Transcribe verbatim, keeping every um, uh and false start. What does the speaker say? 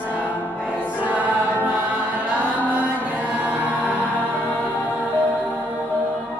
Sampai selama-lamanya.